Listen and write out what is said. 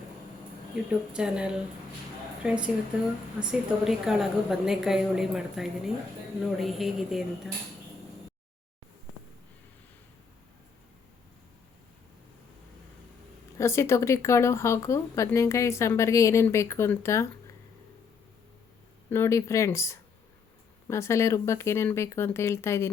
YouTube channel. Friends, ಇವತ್ತು ಹಸಿ ತೊಗರಿಕಾಳು ಹಾಗೂ ಬದನೆಕಾಯಿ ಹುಳಿ ಮಾಡ್ತಾಯಿದ್ದೀನಿ. ನೋಡಿ ಹೇಗಿದೆ ಅಂತ. ಹಸಿ ತೊಗರಿಕಾಳು ಹಾಗೂ ಬದನೆಕಾಯಿ ಸಾಂಬಾರಿಗೆ ಏನೇನು ಬೇಕು ಅಂತ ನೋಡಿ ಫ್ರೆಂಡ್ಸ್. ಮಸಾಲೆ ರುಬ್ಬಕ್ಕೆ ಏನೇನು ಬೇಕು ಅಂತ ಹೇಳ್ತಾ ಇದ್ದೀನಿ.